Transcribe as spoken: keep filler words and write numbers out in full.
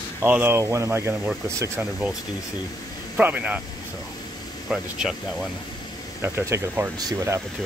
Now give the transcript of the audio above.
Although, when am I gonna work with six hundred volts D C? Probably not. So probably just chuck that one after I take it apart and see what happened to it.